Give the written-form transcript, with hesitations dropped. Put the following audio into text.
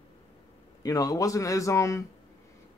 You know, it wasn't as